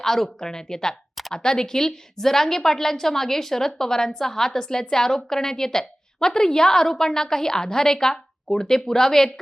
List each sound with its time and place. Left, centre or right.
0.0 s a woman's voice: centre